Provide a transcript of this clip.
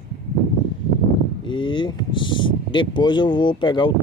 E depois eu vou pegar o